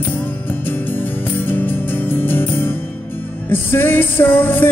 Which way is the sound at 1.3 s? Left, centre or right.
Left.